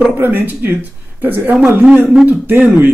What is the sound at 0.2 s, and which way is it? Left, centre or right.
Speech, right.